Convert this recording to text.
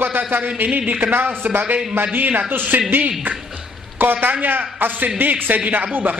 Kota Tarim ini dikenal sebagai Madinatus Siddiq, kotanya As-Siddiq Sayyidina Abu Bakar.